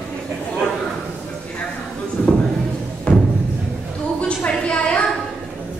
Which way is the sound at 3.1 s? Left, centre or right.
Left.